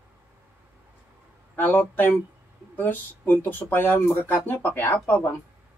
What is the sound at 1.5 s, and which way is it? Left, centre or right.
Speech, left.